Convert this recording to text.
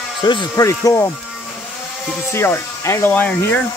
So this is pretty cool. You can see our angle iron here.